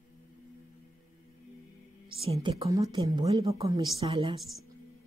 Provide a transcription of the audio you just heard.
Siente cómo te envuelvo con mis alas.